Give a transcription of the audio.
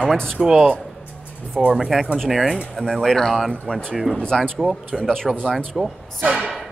I went to school for mechanical engineering, and then later on went to design school, to industrial design school. So